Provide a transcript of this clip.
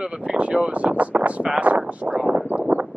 Of a PGO is it's faster and stronger.